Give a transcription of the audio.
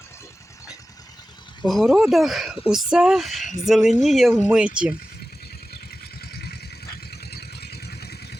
В городах усе зеленіє вмиті.